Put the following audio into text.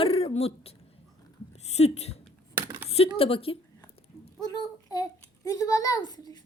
Armut. Süt. Süt de bakayım. Bunu yüzüm alır mısınız?